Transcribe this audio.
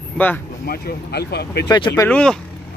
Va. Los machos alfa, pecho peludo.